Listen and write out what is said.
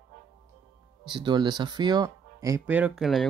Hice todo el desafío. Espero que le haya